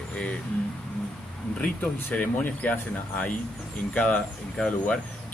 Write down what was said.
Ritos y ceremonias que hacen ahí en cada lugar.